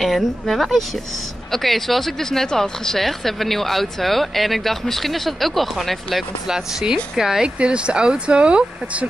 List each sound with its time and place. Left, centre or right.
0.0 s speech: centre
2.2 s speech: centre
3.0 s speech: centre
7.2 s speech: centre
7.4 s speech: right